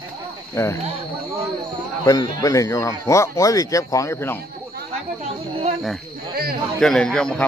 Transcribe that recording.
เออ เพิ่นเล่นอยู่ครับ หัวสิเก็บของอยู่พี่น้อง เนี่ย เจ้าเล่นอยู่ครับ